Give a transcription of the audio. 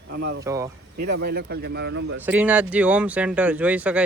અમારો જો. હીરાભાઈ લખેલ છે મારો number. Shrinathji home centre જોઈ શકાય.